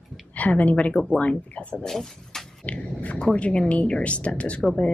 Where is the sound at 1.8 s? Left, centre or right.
Centre.